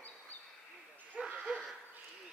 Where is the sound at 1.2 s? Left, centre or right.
Centre.